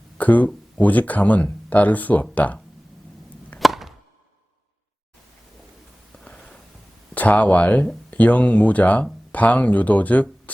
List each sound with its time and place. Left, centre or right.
0.2 s speech: left
3.6 s chop: centre
6.2 s a sound: centre
7.1 s speech: left